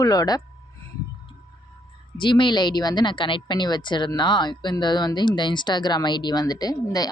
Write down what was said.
கூகுளோட Gmail ID வந்து நான் connect பண்ணி வச்சுருந்தேன். இந்த இது வந்து இந்த இன்ஸ்டாகிராம் ஐடி வந்துட்டு இந்த.